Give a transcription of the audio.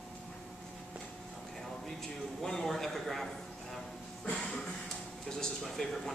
Okay, I'll read you one more epigraph, because this is my favorite one.